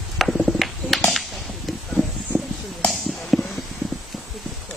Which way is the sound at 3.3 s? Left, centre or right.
Centre.